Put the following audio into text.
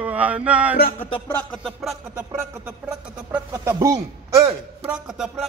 Anani. Prakata prakata prakata prakata prakata prakata boom. Hey, prakata.